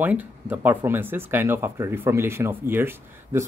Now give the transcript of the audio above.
Point, the performance is kind of after reformulation of years. This